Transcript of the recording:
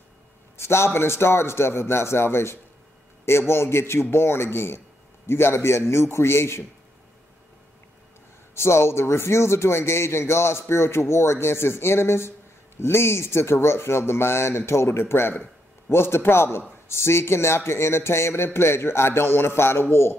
Stopping and starting stuff is not salvation. It won't get you born again. You got to be a new creation. So the refusal to engage in God's spiritual war against his enemies leads to corruption of the mind and total depravity. What's the problem? Seeking after entertainment and pleasure. I don't want to fight a war.